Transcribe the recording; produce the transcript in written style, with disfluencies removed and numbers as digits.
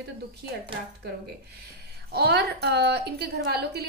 तो दुखी अट्रैक्ट करोगे। और इनके घर वालों के लिए।